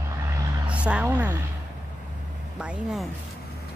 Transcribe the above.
6 nè, 7 nè.